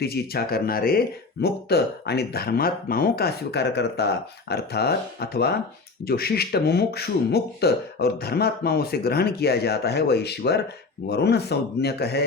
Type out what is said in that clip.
मुक्तीची इच्छा करणारे मुक्त आणि धर्मात्माओं का स्वीकार करता, अर्थात अथवा जो शिष्ट मुमुक्षु मुक्त और धर्मात्माओं से ग्रहण किया जाता है, वह ईश्वर वरुण संज्ञक है।